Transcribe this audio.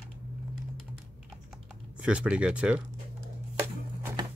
Feels pretty good too.